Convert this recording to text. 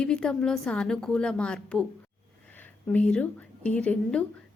జీవితంలో సానుకూల మార్పు. మీరు ఈ రెండు.